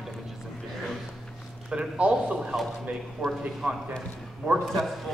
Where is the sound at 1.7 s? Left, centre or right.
Right.